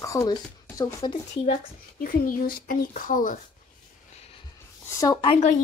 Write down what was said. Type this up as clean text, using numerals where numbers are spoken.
Colors. So for the T-Rex, you can use any color. So I'm going to